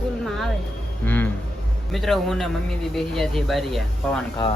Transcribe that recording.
સ્કૂલમાં આવે. મિત્રો, હું ને મમ્મી બી બેસી ગયા છીએ બારીએ પવન ખાવા.